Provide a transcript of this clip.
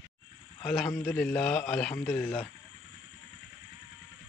अल्हम्दुलिल्लाह, अल्हम्दुलिल्लाह।